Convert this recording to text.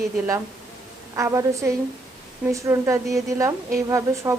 দিলাম। আবারও সেই মিশ্রণটা দিয়ে দিলাম। এইভাবে সব।